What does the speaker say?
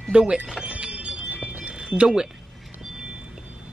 Do it. Do it.